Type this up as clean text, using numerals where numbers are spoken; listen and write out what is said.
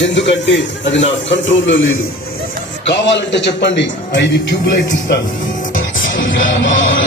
ఎందుకంటే అది నా కంట్రోల్లో లేదు. కావాలంటే చెప్పండి, 5 ట్యూబ్ లైట్లు ఇస్తాను.